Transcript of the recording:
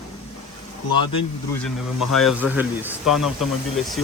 Вкладень, друзі, не вимагає взагалі. Стан автомобіля.